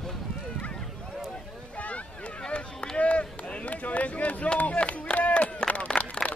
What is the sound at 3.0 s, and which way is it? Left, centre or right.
Run, left.